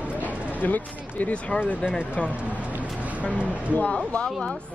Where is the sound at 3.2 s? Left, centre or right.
Left.